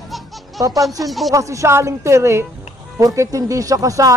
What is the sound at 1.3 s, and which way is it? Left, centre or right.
Speech, right.